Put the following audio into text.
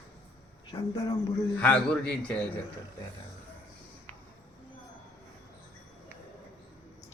शांताराम गुरुजी. हा, गुरुजींच्या ह्याच्यात त्या.